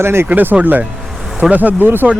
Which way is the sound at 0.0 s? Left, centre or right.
Right.